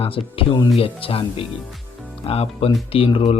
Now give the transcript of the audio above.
असं ठेवून घ्या छानपैकी. आपण 3 रोल.